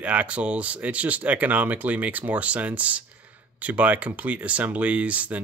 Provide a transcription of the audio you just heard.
Axles. It's just economically makes more sense to buy complete assemblies than